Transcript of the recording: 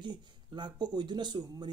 ꯂꯥꯛꯄ ꯑꯣꯏꯗꯨꯅꯁꯨ।